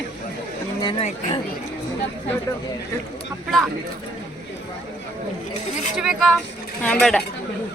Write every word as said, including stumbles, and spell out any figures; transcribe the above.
ಇನ್ನೇನು ಆಯ್ತು. ಹಪ್ಪಳ ಮಿರ್ಚಿ ಬೇಕಾ? ಹಾಂ, ಬೇಡ.